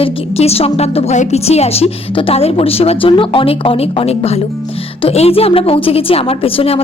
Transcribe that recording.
Case সংক্রান্ত ভয়ে পিছিয়ে আসি, তো তাদের পরিষেবার জন্য অনেক অনেক অনেক ভালো। তো এই যে আমরা পৌঁছে গেছি, আমার পেছনে।